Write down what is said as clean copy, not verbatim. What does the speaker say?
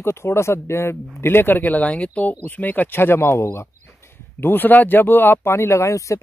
को थोड़ा सा डिले करके लगाएंगे तो उसमें एक अच्छा जमाव होगा। दूसरा, जब आप पानी लगाएं उससे